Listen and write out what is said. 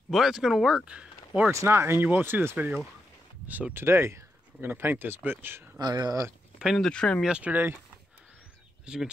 But it's gonna work, or it's not, and you won't see this video. So today, we're gonna paint this bitch. I painted the trim yesterday. As you can